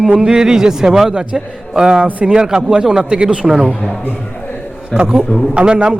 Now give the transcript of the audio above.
মন্দিরেরই যে সেবায়ত আছে, সিনিয়র কাকু আছে, ওনার থেকে একটু শুনে নেবো। কাকু, আপনার নাম?